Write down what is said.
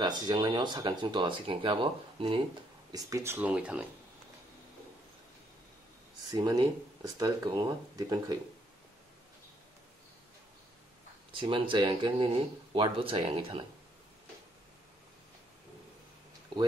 Swijaknai no sakani simi tola swikha hwnkhe abo nini speed slow wngwi thanai. Swimani style kwbangma depend khaio. Swimani chaya hwnkhe nini word bo chaya wngwi thanai.